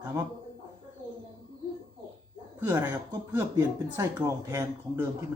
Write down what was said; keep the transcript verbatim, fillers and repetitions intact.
ถามว่า เพื่ออะไรครับ ก็เพื่อเปลี่ยนเป็นไส้กรองแทนของเดิมที่มัน